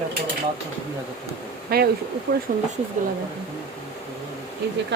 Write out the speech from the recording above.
মাত্র 2000 টাকা। ভাইয়া, ওই উপরে সুন্দর শুজগুলো দেখেন, এই যে।